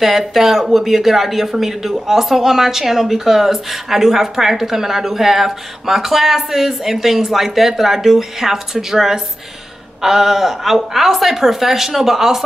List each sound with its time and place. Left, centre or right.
0.0 s speech: centre